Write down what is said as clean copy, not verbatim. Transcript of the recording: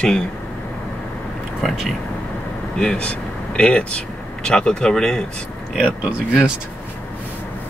Crunchy. Yes. Ants. Chocolate covered ants. Yep, those exist.